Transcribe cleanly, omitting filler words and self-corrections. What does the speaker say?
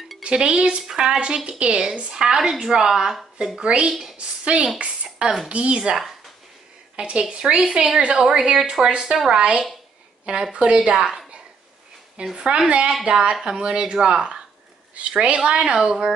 Today's project is how to draw the Great Sphinx of Gizeh. I take three fingers over here towards the right and I put a dot. And from that dot, I'm going to draw straight line over.